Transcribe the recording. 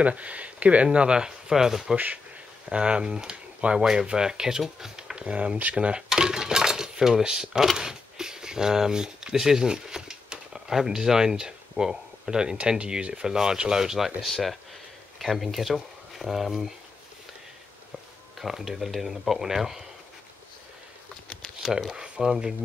Going to give it another further push by way of kettle. I'm just going to fill this up. This isn't, I haven't designed, well, I don't intend to use it for large loads like this camping kettle. Can't undo the lid on the bottle now. So 500